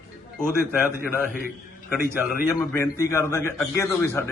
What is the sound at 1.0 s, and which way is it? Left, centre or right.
Speech, left.